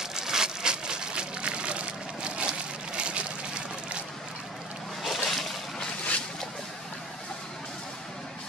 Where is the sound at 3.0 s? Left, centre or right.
Right.